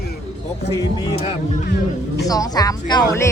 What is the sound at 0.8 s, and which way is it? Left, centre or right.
Speech, centre.